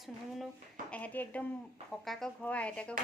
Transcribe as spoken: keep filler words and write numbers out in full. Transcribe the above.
চুনু মুনু এহেঁতি একদম ককাকৰ ঘৰ, আইতাকৰ ঘৰ।